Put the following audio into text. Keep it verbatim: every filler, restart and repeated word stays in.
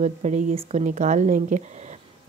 पड़ेगी इसको निकाल लेंगे।